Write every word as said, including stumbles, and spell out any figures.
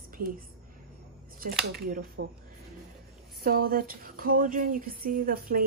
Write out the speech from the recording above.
Piece. It's just so beautiful. So the cauldron, you can see the flame.